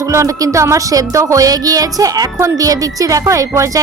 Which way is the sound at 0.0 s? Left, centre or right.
Right.